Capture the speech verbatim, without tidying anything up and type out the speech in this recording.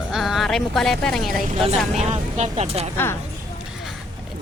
ആറേ മുക്കാലായപ്പോൾ ഇറങ്ങിയതാണ്. ഇപ്പോൾ സമയം ആ.